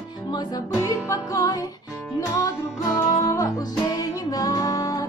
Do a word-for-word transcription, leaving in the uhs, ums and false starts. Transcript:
Мой забыт покой, но другого уже не надо.